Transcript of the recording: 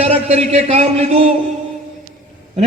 તરીકે કામ લીધું. અને